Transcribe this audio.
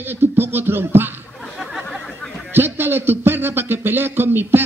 Tu poco trompa. Suéltale tu perra para que pelees con mi perra.